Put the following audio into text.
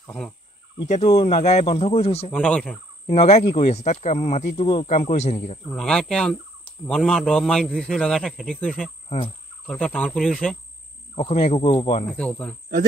অসমৰ। এতিয়াতো নাগাই বন্ধ কৰি থৈছে। বন্ধ কৰিছে। নাগাই কি কৰি আছে তাত? মাটিটো কাম কৰিছে নেকি তাত? নাগাই এতিয়া বন মৰা দৰৱ মাৰি জুই চুই লগাইছে, খেতি কৰিছে। তামোল পুলি ৰুইছে। অসমীয়া একো কৰিব পৰা নাই। একো কৰিব পৰা নাই।